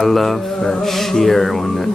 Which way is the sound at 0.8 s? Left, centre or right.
Centre.